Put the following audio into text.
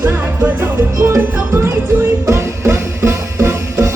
มาขอชมมวนต้องให้ช่วยปกปกปกปก